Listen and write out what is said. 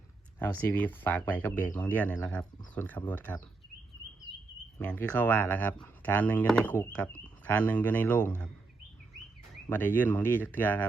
เอาชีวิตฝากไว้กับเบรกหมองเดียวนี่แหละครับ คนขับรถครับ แม่นคือเขาว่าแล้วครับขาหนึ่งอยู่ในคุกครับขาหนึ่งอยู่ในโรงครับ บ่ได้ยื่นหมองดีจักเทื่อครับ